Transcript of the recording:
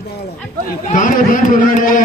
காரைக்கால் உடனடியாக.